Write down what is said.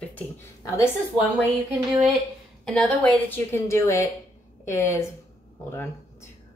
15. Now this is one way you can do it. Another way that you can do it is, hold on.